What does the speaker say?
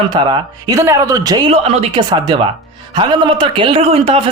ಅಂತಾರ? ಇದನ್ನ ಯಾರಾದ್ರೂ ಜೈಲು ಅನ್ನೋದಕ್ಕೆ ಸಾಧ್ಯವಾ? ಹಾಗಂದ ಮಾತ್ರ ಎಲ್ರಿಗೂ ಇಂತಹ.